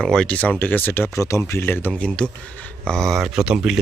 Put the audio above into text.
ওয়াইটি সাউন্ডটেকের সেটা প্রথম ফিল্ড একদম কিন্তু। আর প্রথম ফিল্ডে।